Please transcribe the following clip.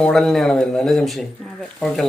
Model തന്നെയാണ് വരുന്നത് അല്ലേ ജംഷി? ഓക്കെ.